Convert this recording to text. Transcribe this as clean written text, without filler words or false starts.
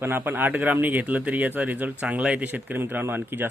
पण आपण 8 ग्रामनी घेतलं तरी याचा रिझल्ट चांगला येते शेतकरी मित्रांनो. आणखी जास्त.